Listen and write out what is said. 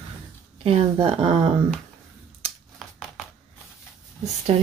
And the study.